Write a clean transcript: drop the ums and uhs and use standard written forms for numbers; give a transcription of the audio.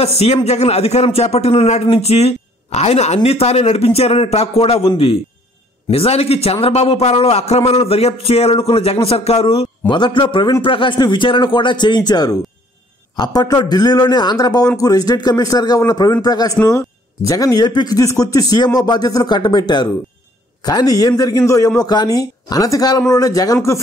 CM Jagan అధికారం చేపట్టిన నాటి నుంచి ఆయన అన్నీ తానే నడిపించారనే టాక్ కూడా ఉంది. నిజానికి చంద్రబాబు పాలనలో అక్రమాలను దర్యాప్తు చేయాలనుకున్న జగన్ సర్కారు మొదట్లో ప్రవీణ్ ప్రకాష్ ను విచారణ కూడా చేయించారు. అప్పట్లో ఢిల్లీలోని ఆంధ్రభవన్ కు రెసిడెంట్ కమిషనర్ గా ఉన్న ప్రవీణ్ ప్రకాష్ ను జగన్ ఏపీకి తీసుకొచ్చి సీఎంఓ బాధ్యతలు కట్టబెట్టారు. కానీ ఏం జరిగిందో ఏమో కానీ అనతి కాలంలోనే జగన్ కు